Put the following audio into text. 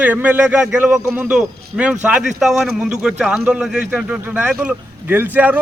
ఎమ్మెల్యేగా గెలవక ముందు మేము సాధిస్తామని ముందుకొచ్చి ఆందోళన చేసినటువంటి నాయకులు గెలిచారు.